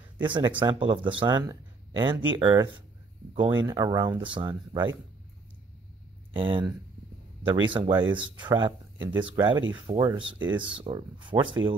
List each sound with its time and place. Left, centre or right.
0.2 s speech: centre
6.3 s speech: right